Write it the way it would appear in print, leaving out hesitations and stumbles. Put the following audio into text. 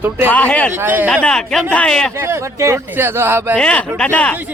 હા હે દાદા, કેમ થાય? તૂટશે તો હા ભાઈ. હે દાદા.